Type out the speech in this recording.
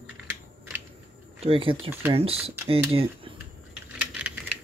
তো এক্ষেত্রে ফ্রেন্ডস, এই যে।